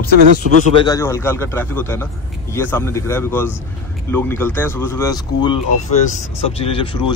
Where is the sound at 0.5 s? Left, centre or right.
Right.